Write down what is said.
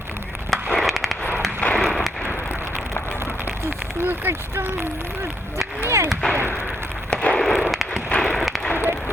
Czy słychać tam w tym mieście?